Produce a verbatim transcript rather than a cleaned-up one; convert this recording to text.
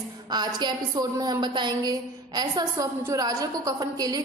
आज के एपिसोड में हम बताएंगे ऐसा स्वप्न जो राजा को कफन के लिए।